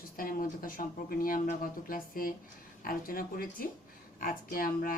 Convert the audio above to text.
বাসস্থানের মধ্যকার সম্পর্ক নিয়ে আমরা গত ক্লাসে আলোচনা করেছি। আজকে আমরা